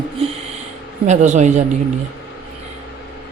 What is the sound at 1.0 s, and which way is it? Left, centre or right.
Speech, right.